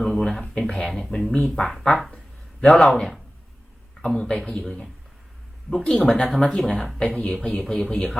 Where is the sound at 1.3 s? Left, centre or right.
Left.